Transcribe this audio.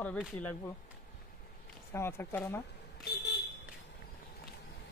আরো বেশি লাগবো, আমার থাকতে পারো না।